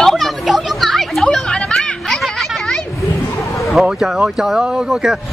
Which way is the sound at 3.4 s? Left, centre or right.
Left.